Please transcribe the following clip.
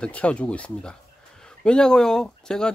키워주고 있습니다. 왜냐고요? 제가.